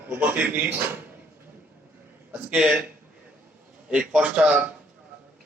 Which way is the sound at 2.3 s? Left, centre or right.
Centre.